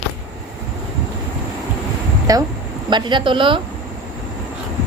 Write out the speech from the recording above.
দাও বাটিটা তোলো।